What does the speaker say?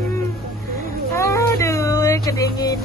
Aduh, kedinginan.